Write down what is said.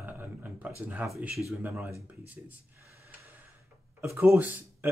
and practice and have issues with memorising pieces. Of course,